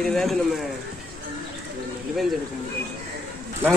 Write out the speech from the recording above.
ஏதாவது நம்ம ரிவெஞ்ச் எடுக்க முடியும்.